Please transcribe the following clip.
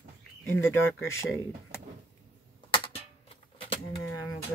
In the darker shade. And then I'm